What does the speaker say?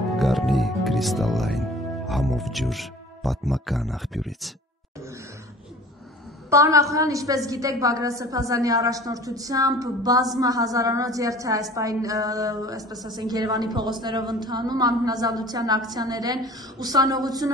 Գառնի կրիստալային համով ջուր պատմական աղբյուրից։ Պարոն Ախոյան, ինչպես գիտեք, Բագրատ Սրբազանի առաջնորդությամբ բազմահազարանոց երթ է այս պահին, այսպես ասենք, Երևանի փողոցներով ընթանում, անհնազանդության ակցիաներ են, ուսանողությունը։